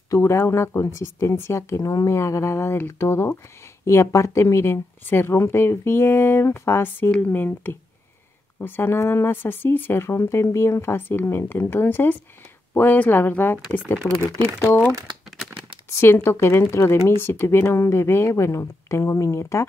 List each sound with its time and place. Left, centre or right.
0.1 s speech: left
16.0 s speech: left